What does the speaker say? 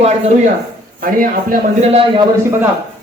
वाढ करूया. आणि आपल्या मंदिराला यावर्षी बघा.